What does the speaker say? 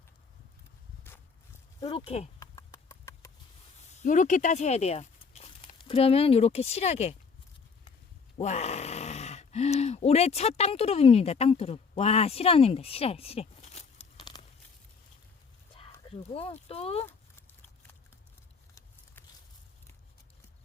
요렇게 따셔야 돼요. 그러면 요렇게 실하게. 와, 올해 첫 땅두릅입니다. 땅두릅. 와, 실하닙니다. 실해, 실해. 자, 그리고 또.